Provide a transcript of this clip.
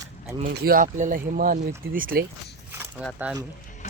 आणि मग हे आपल्याला हे महान व्यक्ती दिसले. मग आता आम्ही.